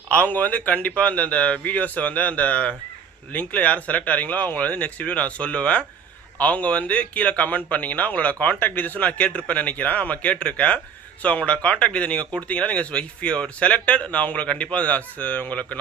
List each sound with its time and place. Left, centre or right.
0.1 s speech: left